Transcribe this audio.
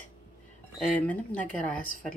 ምንም ነገር አያስፈልግም።